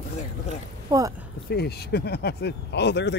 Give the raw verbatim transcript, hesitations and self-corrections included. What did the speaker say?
Look at there, look at there. What? The fish. I said, oh, there they